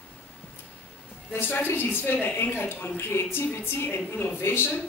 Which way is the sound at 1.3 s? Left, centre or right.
Left.